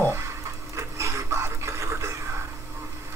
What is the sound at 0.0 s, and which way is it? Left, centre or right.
Printer, right.